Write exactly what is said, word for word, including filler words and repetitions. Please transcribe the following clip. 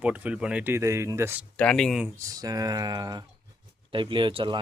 போட்டு ஃபில் பண்ணிவிட்டு இதை இந்த ஸ்டாண்டிங் டைப்லேயே வச்சிடலாம்.